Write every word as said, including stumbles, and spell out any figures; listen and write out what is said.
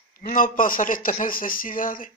no pasar estas necesidades.